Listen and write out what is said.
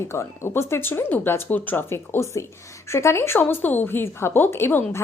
উপস্থিত ছিলেন Dubrajpur traffic OC. সেখানেই সমস্ত অভিভাবক এবং